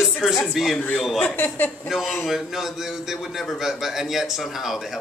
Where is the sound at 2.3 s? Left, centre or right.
Centre.